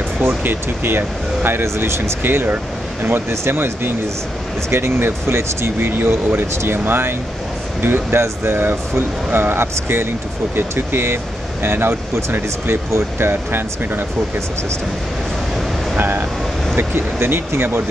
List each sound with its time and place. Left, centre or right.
0.3 s music: right
0.8 s speech: right
2.4 s speech: right
3.1 s speech: right
4.6 s speech: right
16.0 s speech: right
16.7 s speech: right